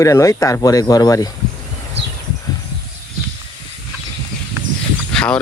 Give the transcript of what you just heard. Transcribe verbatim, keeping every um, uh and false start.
নই, তারপরে ঘর বাড়ি। হাওর।